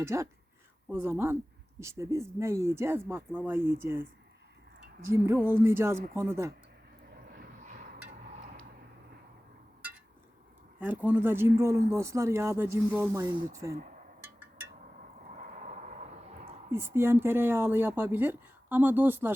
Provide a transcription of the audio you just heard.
O zaman işte biz ne yiyeceğiz? Baklava yiyeceğiz. Cimri olmayacağız bu konuda. Her konuda cimri olun dostlar, yağda cimri olmayın lütfen. İsteyen tereyağlı yapabilir ama dostlar.